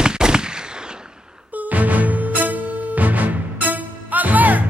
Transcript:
Alert!